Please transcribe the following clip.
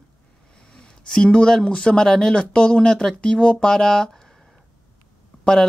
Sin duda el Museo Maranello es todo un atractivo para